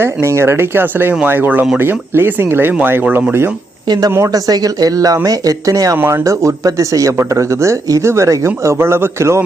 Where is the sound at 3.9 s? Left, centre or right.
Right.